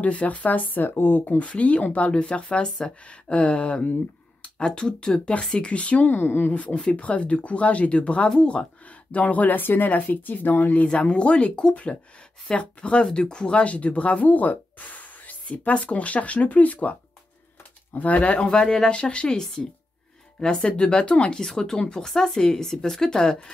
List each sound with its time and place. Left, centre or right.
0.0 s speech: left
1.2 s speech: left
6.0 s speech: left
6.5 s speech: left
10.9 s speech: left
17.9 s speech: left; by 23.5 s centre